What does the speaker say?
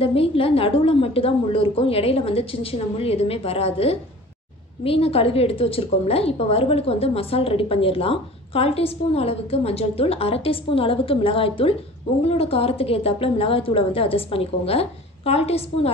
இந்த மீனில் நடுவில் மட்டும்தான் முள் இருக்கும், இடையில வந்து சின்ன சின்ன முள் எதுவுமே வராது. மீனை கழுவி எடுத்து வச்சுருக்கோம்ல, இப்போ வறுவலுக்கு வந்து மசால் ரெடி பண்ணிடலாம். 1/4 டீஸ்பூன் அளவுக்கு மஞ்சள் தூள், 1/2 டீஸ்பூன் அளவுக்கு மிளகாய்த்தூள். உங்களோட காரத்துக்கு ஏற்றாப்புல மிளகாய்த்தூளை வந்து அட்ஜஸ்ட் பண்ணிக்கோங்க. 1/4 டீஸ்பூன்.